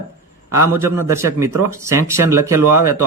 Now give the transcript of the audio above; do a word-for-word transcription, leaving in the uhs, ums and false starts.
આ મુજબનું દર્શક મિત્રો, સેન્કશન લખેલું આવે તો.